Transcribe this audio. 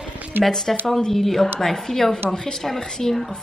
Met Stefan, die jullie op mijn video van gisteren hebben gezien. Of